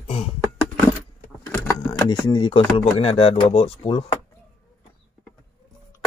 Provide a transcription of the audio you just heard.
Nah, di sini di konsol box ini ada dua baut 10.